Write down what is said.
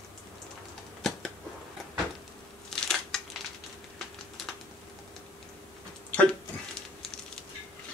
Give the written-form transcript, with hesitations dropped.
はい。